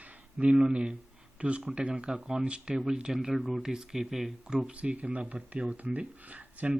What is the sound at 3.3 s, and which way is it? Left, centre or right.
Speech, centre.